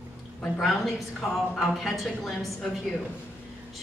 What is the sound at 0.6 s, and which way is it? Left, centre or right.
A woman's voice, centre.